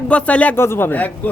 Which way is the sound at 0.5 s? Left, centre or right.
Left.